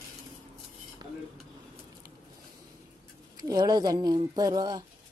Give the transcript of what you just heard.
எவ்வளோ தண்ணி? 30 ரூபா.